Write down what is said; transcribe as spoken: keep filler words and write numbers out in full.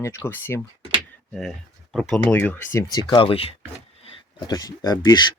Всім. Е, Пропоную всім цікавий, а точ- а більш.